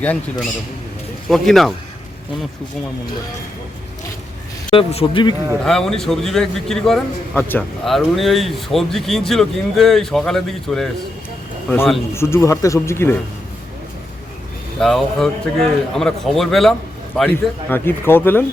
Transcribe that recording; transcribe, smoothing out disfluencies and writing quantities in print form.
জ্ঞান ছিল না তো। তোমার কি নাম? কোনো সুকুমার মণ্ডল। সবজি বিক্রি করে? হ্যাঁ, উনি সবজি ব্যাগ বিক্রি করেন। আচ্ছা। আর উনি ওই সবজি কিনছিল, কিনতে এই সকালের দিকে চলে এসেছে মানে মাল নিয়ে। সূর্যপুর হাট থেকে সবজি কিনে। তা হচ্ছে কি আমরা খবর পেলাম বাড়িতে। হ্যাঁ, কি খবর পেলেন?